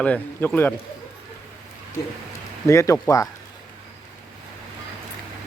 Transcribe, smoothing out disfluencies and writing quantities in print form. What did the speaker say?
เลย ยกเรือน นี่ก็จบกว่า